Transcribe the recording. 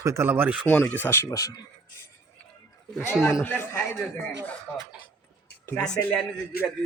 ছয়তলা বাড়ি সমান হইতেছে আশেপাশে সীমানা, ঠিক আছে।